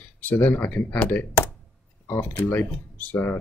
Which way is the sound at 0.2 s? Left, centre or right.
Left.